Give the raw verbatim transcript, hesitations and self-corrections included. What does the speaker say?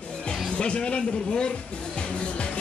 Pasen adelante, por favor.